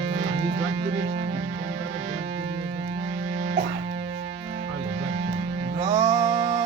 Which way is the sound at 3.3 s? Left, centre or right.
Right.